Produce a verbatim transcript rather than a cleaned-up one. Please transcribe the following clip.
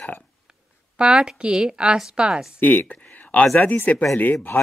था। पाठ के आसपास। एक, आजादी से पहले।